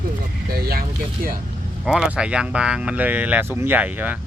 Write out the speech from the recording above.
ครึ่งครับแต่ยางมันเกินเตี้ย อ๋อเราใส่ยางบางมันเลยแลซุ้มใหญ่ใช่ไหม